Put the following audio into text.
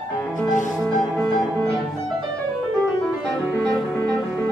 (no speech)